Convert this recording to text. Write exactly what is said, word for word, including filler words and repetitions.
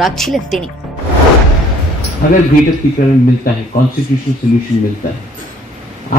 রাখছিলেন তিনি। अगर ग्रेटर त्रिपुरा मिलता है, कॉन्स्टिट्यूशनल सोल्यूशन मिलता है।